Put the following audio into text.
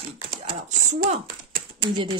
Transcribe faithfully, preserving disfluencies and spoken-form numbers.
Alors, soit il est